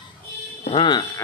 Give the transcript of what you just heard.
हाँ।